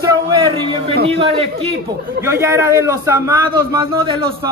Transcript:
Strawberry, bienvenido al equipo. Yo ya era de los amados, más no de los favoritos.